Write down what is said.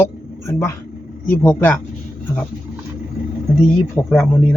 เห็นปะ 26 แล้วนะครับ วันที่ 26 แล้วมื้อนี้